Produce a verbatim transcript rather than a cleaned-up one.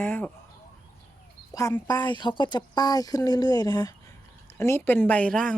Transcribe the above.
ว ความป้ายเขาก็จะป้ายขึ้นเรื่อยๆนะคะ อันนี้เป็นใบร่าง